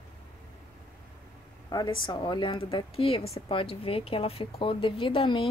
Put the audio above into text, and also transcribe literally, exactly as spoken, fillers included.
Olha só, olhando daqui, você pode ver que ela ficou devidamente